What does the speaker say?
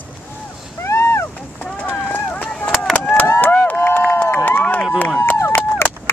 Good afternoon, everyone.